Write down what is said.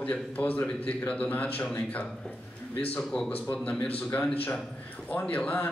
Ovdje pozdraviti gradonačelnika visokog gospodina Mirzu Ganića. On je lani